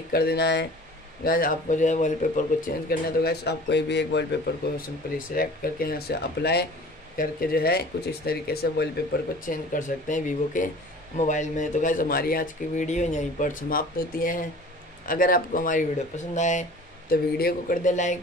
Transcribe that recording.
कर देना है। गाइस आपको जो है वॉलपेपर को चेंज करना है, तो गाइस आप कोई भी एक वॉलपेपर को सिंपली सिलेक्ट करके यहाँ से अप्लाई करके जो है कुछ इस तरीके से वॉलपेपर को चेंज कर सकते हैं वीवो के मोबाइल में। तो गाइस हमारी आज की वीडियो यहीं पर समाप्त होती है। अगर आपको हमारी वीडियो पसंद आए तो वीडियो को कर दे लाइक।